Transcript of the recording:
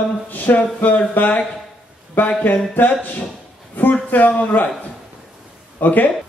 Shuffle back, back and touch, full turn on right. Okay?